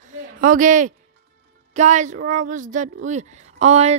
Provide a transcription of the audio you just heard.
Okay, guys, we're almost done. All I